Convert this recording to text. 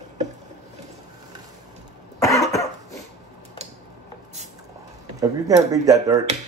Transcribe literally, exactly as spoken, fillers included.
If you can't beat that dirt,